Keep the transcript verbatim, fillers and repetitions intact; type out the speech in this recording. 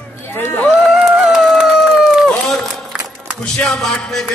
और खुशियां बांटने के।